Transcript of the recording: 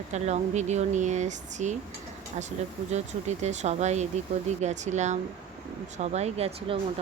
একটা long video নিয়ে এসেছি। আসলে পুজোর ছুটিতে সবাই এদিক ওদিক গেছিলাম, সবাই গেছিলো।